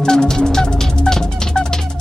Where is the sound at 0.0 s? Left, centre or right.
Centre.